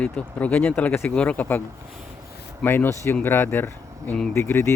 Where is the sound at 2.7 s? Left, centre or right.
Left.